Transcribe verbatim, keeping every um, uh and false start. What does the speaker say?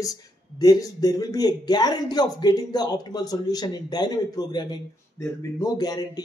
There is there will be a guarantee of getting the optimal solution in dynamic programming. There will be no guarantee.